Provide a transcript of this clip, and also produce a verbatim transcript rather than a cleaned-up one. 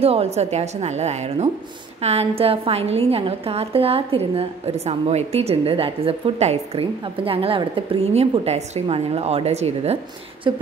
ഇത് ഓൾസോ അത്യാവശ്യം നല്ലതായിരുന്നു. ആൻഡ് ഫൈനലി ഞങ്ങൾ കാത്ത് കാത്തിരുന്ന് ഒരു സംഭവം എത്തിയിട്ടുണ്ട്, that is a puttu ice cream. അപ്പം ഞങ്ങൾ അവിടുത്തെ പ്രീമിയം പുട്ട് ഐസ്ക്രീമാണ് ഞങ്ങൾ ഓർഡർ ചെയ്തത്. സോ.